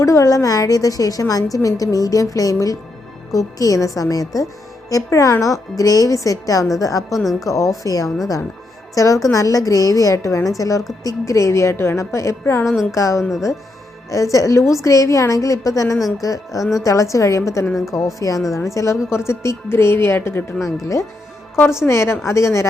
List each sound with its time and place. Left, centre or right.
0.0 s a woman's voice: left
7.2 s a woman's voice: centre
7.4 s a woman's voice: left
12.6 s a woman's voice: centre
12.9 s a woman's voice: left
16.0 s a woman's voice: centre
16.2 s a woman's voice: left